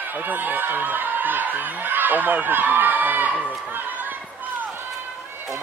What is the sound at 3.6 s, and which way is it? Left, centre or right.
Speech, right.